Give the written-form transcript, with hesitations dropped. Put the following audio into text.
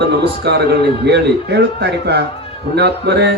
ನಮಸ್ಕಾರಗಳನ್ನ ಹೇಳಿ ಹೇಳುತ್ತಾರಿಪ್ಪ. ಪುಣ್ಯಾತ್ಮರೇ.